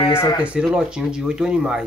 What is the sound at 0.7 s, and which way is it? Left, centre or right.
Speech, centre.